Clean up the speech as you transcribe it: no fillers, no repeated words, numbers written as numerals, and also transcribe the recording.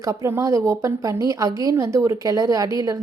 அதுக்கப்புறமா அதை ஓப்பன் பண்ணி அகெயின் வந்து ஒரு கிளறு அடியிலேருந்து.